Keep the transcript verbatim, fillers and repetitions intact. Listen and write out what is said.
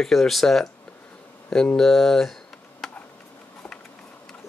Particular set, and uh,